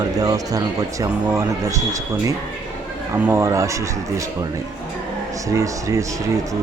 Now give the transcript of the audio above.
దేవస్థానానికి వచ్చి అమ్మవారిని దర్శించుకొని అమ్మవారి ఆశీస్సులు తీసుకోండి. శ్రీ శ్రీ శ్రీ.